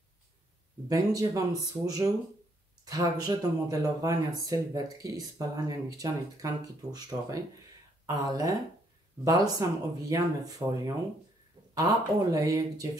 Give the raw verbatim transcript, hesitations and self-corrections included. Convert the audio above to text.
Będzie Wam służył także do modelowania sylwetki i spalania niechcianej tkanki tłuszczowej, ale balsam owijamy folią, a olejek, dziewczyny,